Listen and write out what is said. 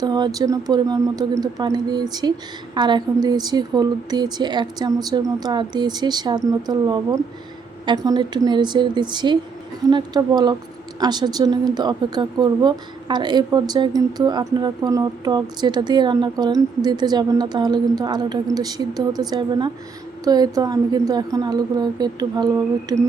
হওয়ার জন্য পরিমাণ মতো কিন্তু পানি দিয়েছি। আর এখন দিয়েছি হলুদ, দিয়েছি 1 চামচের মতো, আর দিয়েছি স্বাদ মতো লবণ। এখন একটু নেড়ে চেড়ে দিচ্ছি। এখন একটা বলক আসার জন্য কিন্তু অপেক্ষা করব। আর এই পর্যায়ে কিন্তু আপনারা কোনো টক যেটা দিয়ে রান্না করেন দিতে যাবেন না, তাহলে কিন্তু আলুটা কিন্তু সিদ্ধ হতে চাইবে না। তো এই তো আমি কিন্তু এখন আলুগুলোকে একটু ভালোভাবে একটু।